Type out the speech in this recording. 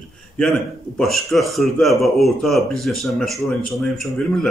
Yəni başqa xırda və orta bizneslə məşğul olan insanlara imkan vermirlər.